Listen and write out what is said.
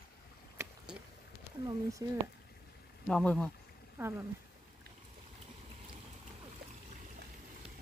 มันบ่มีชื่อ ลองเบิ่งว่า ภาพแบบนี้